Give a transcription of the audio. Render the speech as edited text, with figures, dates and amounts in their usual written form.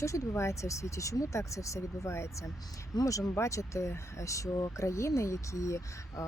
Що ж відбувається в світі? Чому так це все відбувається? Ми можемо бачити, що країни, які